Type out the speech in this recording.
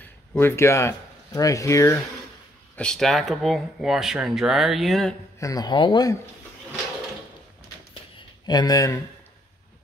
We've got right here a stackable washer and dryer unit in the hallway. And then